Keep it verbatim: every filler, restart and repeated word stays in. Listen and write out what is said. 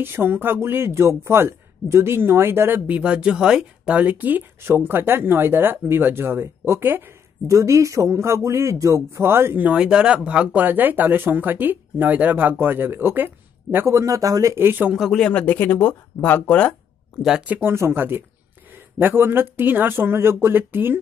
সংখ্যাগুলির যোগফল যদি নয় দ্বারা বিভাজ্য হয় তাহলে কি সংখ্যাটা নয় দ্বারা বিভাজ্য হবে। ওকে, যদি সংখ্যাগুলির যোগফল নয় দ্বারা ভাগ করা যায় তাহলে সংখ্যাটি নয় দ্বারা ভাগ করা যাবে। ওকে, দেখো বন্ধুরা, তাহলে এই সংখ্যাগুলি আমরা দেখে নেব ভাগ করা যাচ্ছে কোন সংখ্যা দিয়ে। দেখো বন্ধুরা, তিন আর শূন্য যোগ করলে তিন।